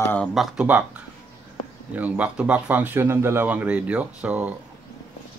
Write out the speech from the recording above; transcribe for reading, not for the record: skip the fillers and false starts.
Back to back. Yung back to back function ng dalawang radio. So,